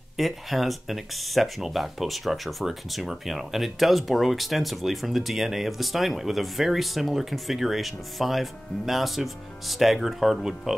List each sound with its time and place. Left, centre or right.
0.2 s speech: centre